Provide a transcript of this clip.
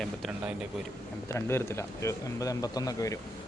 82,000 രൂപയൊക്കെ വരും. 82 വരത്തില്ല, ഒരു 80 81ഒക്കെ വരും.